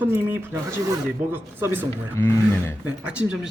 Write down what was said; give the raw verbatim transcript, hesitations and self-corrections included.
손님이 분양하시고 이제 목욕 서비스 온 거예요. 음, 네네. 네, 아침, 점심.